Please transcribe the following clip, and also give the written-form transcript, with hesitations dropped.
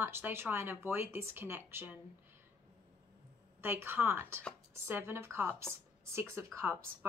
Much they try and avoid this connection, they can't. Seven of Cups, Six of Cups.